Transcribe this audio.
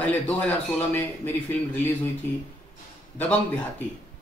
पहले 2016 में मेरी फिल्म रिलीज हुई थी दबंग देहाती।